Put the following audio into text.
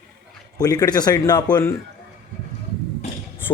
पलीकडच्या साईडनं आपण.